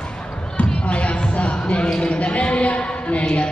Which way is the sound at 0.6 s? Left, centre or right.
Left.